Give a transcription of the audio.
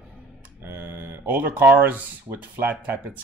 Older cars with flat tappet.